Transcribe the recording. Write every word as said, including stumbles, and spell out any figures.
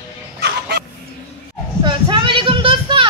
तो अस्सलाम वालेकुम दोस्तों।